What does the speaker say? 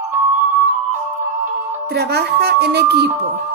Trabaja en equipo.